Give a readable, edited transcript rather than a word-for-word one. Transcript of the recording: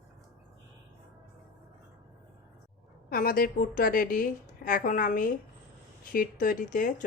আমাদের পুরটা রেডি। এখন আমি শিট তৈরিতে।